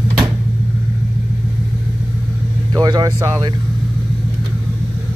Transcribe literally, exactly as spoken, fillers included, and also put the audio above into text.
Doors are solid.